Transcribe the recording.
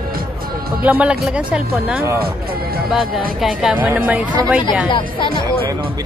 Huwag lang malaglag ang cellphone, ha? Oo. Bagay, kaya mo naman i-provide yan. Sana all. Kaya naman.